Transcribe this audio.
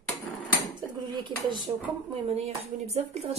تقولوا لي كيفاش جاوكم. المهم أنا يعجبوني بزاف، قلت.